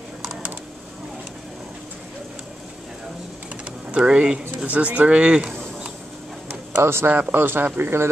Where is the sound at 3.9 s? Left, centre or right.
Right.